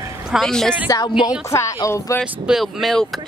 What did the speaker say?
Promise I won't cry over spilled milk.